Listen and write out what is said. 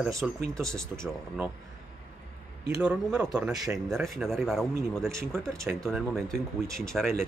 Verso il quinto-sesto giorno. Il loro numero torna a scendere fino ad arrivare a un minimo del 5% nel momento in cui cinciarelle